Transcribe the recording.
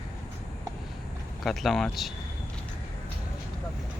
কাতলা মাছ।